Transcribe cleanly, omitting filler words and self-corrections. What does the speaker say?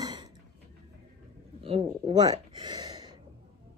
What?